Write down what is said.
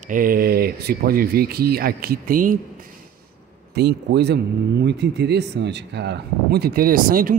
Você pode ver que aqui tem coisa muito interessante, cara. Muito interessante.